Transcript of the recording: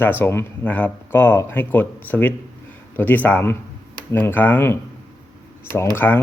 สะสมนะครับ ก็ให้กดสวิตช์ตัวที่ 3 1 ครั้ง 2 ครั้ง